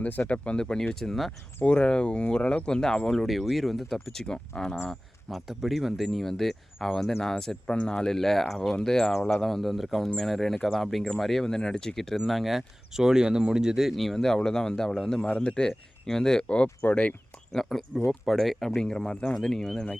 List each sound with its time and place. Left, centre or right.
0.0 s speech: left
0.4 s speech: left
0.9 s speech: centre
1.6 s speech: left
3.2 s speech: centre
5.5 s speech: centre
7.2 s speech: centre
9.6 s speech: centre
10.2 s speech: centre
11.4 s speech: centre
12.1 s speech: centre
13.9 s speech: centre; by 17.2 s left
17.5 s speech: centre
18.8 s speech: centre